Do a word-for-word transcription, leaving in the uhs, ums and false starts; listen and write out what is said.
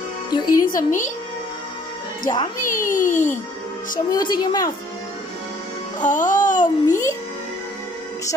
You're eating some meat? Yummy! Show me what's in your mouth. Oh, meat? Show